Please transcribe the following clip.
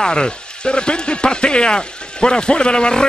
De repente patea por afuera de la barrera.